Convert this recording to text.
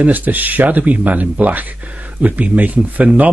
Sinister, shadowy man in black who had been making phenomenal.